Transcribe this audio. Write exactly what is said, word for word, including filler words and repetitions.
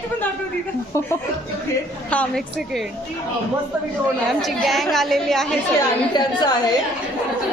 हा, एक सेकंड. आमची गँग आलेली आहे. त्यांचं आहे.